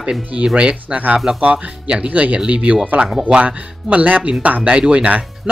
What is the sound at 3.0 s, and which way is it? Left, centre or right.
Speech, right.